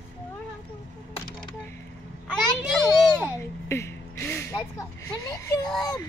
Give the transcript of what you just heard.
I need your help. Let's go. I need you.